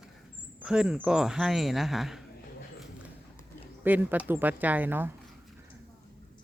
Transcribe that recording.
เพิ่นก็ให้นะคะ เป็นปัจตุปัจจัยเนาะ